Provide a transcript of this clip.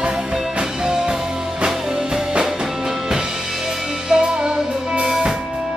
If you follow me.